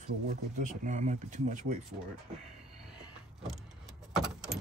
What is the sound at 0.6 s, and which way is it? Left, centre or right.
Speech, right.